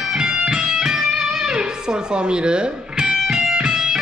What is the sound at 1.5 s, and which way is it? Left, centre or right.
Music, right.